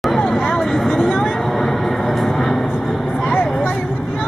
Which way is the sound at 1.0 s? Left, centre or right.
Centre.